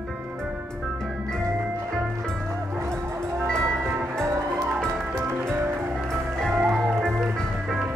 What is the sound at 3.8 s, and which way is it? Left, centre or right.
Music, right.